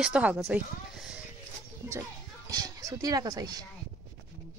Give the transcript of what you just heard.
यस्तो खालको चाहिँ सुतिरहेको छ।